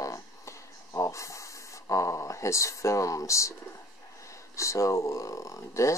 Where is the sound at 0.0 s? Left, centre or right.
Left.